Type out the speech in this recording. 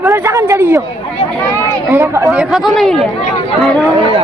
પેલો ચાકન ચડી ગયો. દેખાતો નહીં લે.